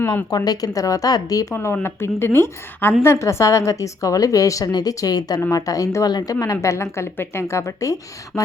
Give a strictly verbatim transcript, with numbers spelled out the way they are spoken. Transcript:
కొండెక్కిన తర్వాత ఆ దీపంలో ఉన్న పిండిని అందరు ప్రసాదంగా తీసుకోవాలి, వేస్ట్ అనేది చేయొద్దు అనమాట. ఎందువల్లంటే మనం బెల్లం కలిపి పెట్టాం కాబట్టి.